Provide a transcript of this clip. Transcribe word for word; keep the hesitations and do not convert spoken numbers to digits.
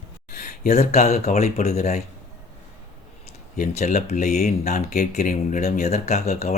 எதற்காக கவலைப்படுகிறாய்? என் செல்லப்பிள்ளையே, நான் கேட்கிறேன் உன்னிடம், எதற்காக கவலை?